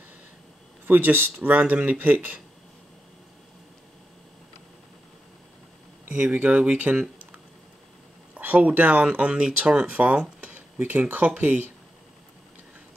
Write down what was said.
If we just randomly pick, here we go, we can hold down on the torrent file, we can copy.